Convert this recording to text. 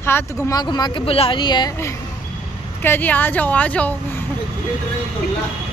हाथ घुमा घुमा के बुला रही है, कह रही आ जाओ आ जाओ।